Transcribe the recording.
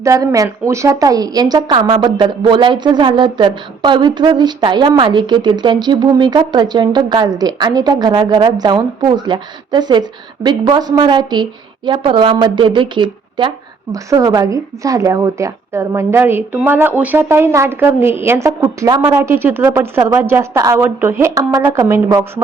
दरम्यान उषाताई यांच्या कामाबद्दल बोलायचं झालं तर पवित्र रिश्ता या मालिकेतील त्यांची भूमिका प्रचंड गाजली आणि त्या घराघरात जाऊन पोहोचल्या. तसेच बिग बॉस मराठी या पर्वामध्ये देखील त्या सहभागी झाल्या होत्या. तर मंडळी, तुम्हाला उषाताई नाडकर्णी यांचा कुठला मराठी चित्रपट सर्वात जास्त आवडतो हे आम्हाला कमेंट बॉक्स.